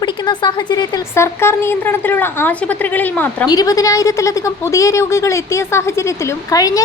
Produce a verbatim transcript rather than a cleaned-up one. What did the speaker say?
പിടിക്കുന്ന സാഹചര്യത്തിൽ സർക്കാർ നിയന്ത്രണത്തിലുള്ള ആശുപത്രികളിൽ മാത്രം ഇരുപതിനായിരത്തിലധികം പുതിയ രോഗികൾ എത്തിയ സാഹചര്യത്തിലും കഴിഞ്ഞ.